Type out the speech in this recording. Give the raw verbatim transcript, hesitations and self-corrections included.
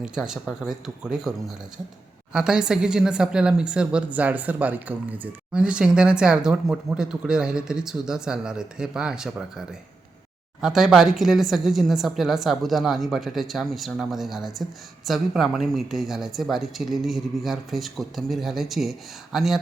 मिरच्या अशा प्रकारे तुकडे करून घालायच्यात. आता हे सगळे जिन्नस आपल्याला मिक्सरवर जाडसर बारीक करून घ्यायचे आहेत. म्हणजे शेंगदाण्याचे अर्धवट मोठमोठे तुकडे राहिले तरी सुद्धा चालणार आहेत. हे पहा अशा प्रकारे. आता हे बारीक केलेले सगळे जिन्नस आपल्याला साबुदाणा आणि बटाट्याच्या मिश्रणामध्ये घालायचे आहेत. चवीप्रमाणे मीठही घालायचे. बारीक चिरलेली हिरवीगार फ्रेश कोथिंबीर घालायची आहे आणि.